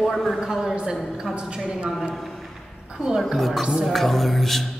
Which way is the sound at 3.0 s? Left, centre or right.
Centre.